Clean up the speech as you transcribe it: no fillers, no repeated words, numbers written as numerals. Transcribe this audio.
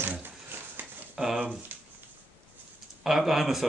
I'm a